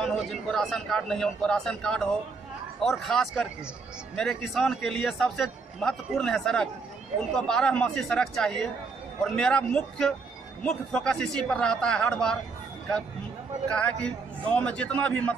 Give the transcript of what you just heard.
हो, जिनको ration card नहीं है उनको राशन कार्ड हो। और ख़ास करके मेरे किसान के लिए सबसे महत्वपूर्ण है सड़क, उनको 12 मासी सड़क चाहिए। और मेरा मुख्य फोकस इसी पर रहता है हर बार। कहा है कि गांव में जितना भी।